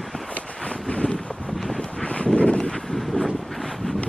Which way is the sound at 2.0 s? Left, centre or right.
Left.